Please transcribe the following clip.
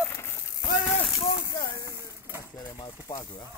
A je sponka. Ja, tulele je malo popazil, ja.